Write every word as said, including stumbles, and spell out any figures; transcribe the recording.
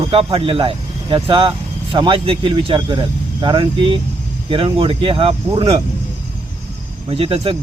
बुरका फाडलेला आहे, त्याचा समाज देखील विचार करेल, कारण की किरण घोडके हा पूर्ण म्हणजे त्याचं.